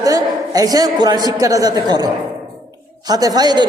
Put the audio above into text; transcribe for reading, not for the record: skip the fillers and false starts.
এসে কোরআন শিক্ষাটা যাতে করে, হাতে পায়ে ধরি।